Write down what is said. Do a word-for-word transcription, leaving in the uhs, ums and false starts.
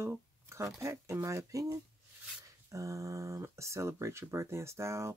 Compact, in my opinion. Um, celebrate your birthday in style.